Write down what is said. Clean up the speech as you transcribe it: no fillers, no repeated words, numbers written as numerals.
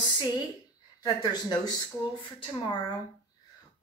See that there's no school for tomorrow.